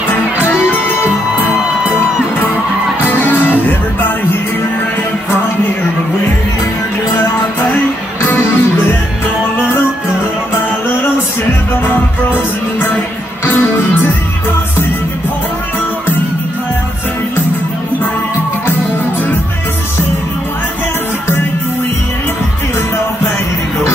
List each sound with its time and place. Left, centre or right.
0.1 s music: left
3.0 s music: left
8.2 s music: left
11.8 s music: left